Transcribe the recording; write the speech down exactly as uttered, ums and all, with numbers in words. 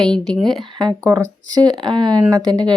Painting കുറച്ച് എണ്ണത്തിന്റെ.